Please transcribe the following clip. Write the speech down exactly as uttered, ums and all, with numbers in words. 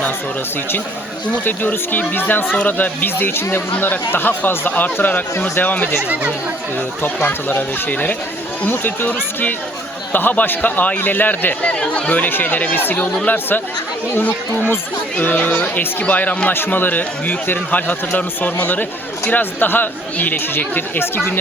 Sonrası için. Umut ediyoruz ki bizden sonra da biz de içinde bulunarak daha fazla artırarak bunu devam ederiz bu e, toplantılara ve şeylere. Umut ediyoruz ki daha başka aileler de böyle şeylere vesile olurlarsa bu unuttuğumuz e, eski bayramlaşmaları, büyüklerin hal hatırlarını sormaları biraz daha iyileşecektir. Eski günler.